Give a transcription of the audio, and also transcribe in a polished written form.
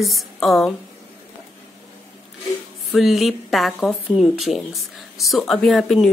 Is a fully pack of nutrients. So अब यहाँ पे।